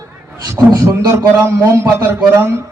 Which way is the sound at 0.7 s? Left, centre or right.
Right.